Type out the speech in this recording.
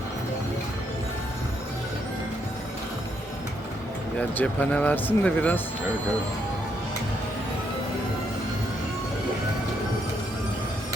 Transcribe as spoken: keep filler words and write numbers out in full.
Ya cephane versin de biraz. Evet evet.